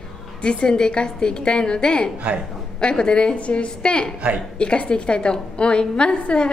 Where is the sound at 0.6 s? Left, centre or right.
Centre.